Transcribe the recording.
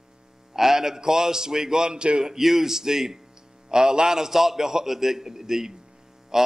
And of course, we're going to use the line of thought, the